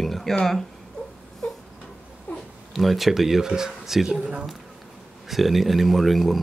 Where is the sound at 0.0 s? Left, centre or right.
Centre.